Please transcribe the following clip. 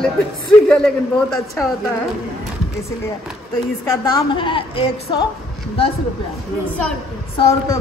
Lipstick है, लेकिन बहुत अच्छा होता है, इसलिए। तो इसका दाम है 110 रुपया, 100 रुपये।